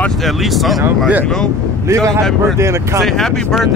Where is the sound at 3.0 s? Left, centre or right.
Centre.